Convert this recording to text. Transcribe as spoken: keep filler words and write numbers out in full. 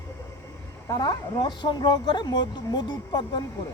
তারা রস সংগ্রহ করে মধু মধু উৎপাদন করে।